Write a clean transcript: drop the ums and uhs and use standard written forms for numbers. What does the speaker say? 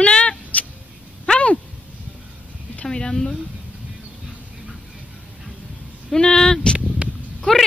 Luna. ¡Vamos! Me está mirando. Luna. ¡Corre!